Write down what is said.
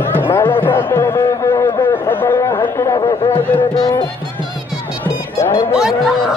مالک عبدالحمید جو خبر حق دا فیصلہ کرے تو۔